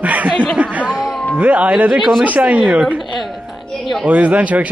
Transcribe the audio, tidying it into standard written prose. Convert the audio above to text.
Öyle. Ve ailede Çok konuşan yok. Seviyorum. Evet, aynen. Yok. O yüzden çok.